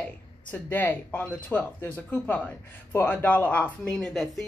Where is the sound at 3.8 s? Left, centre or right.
Centre.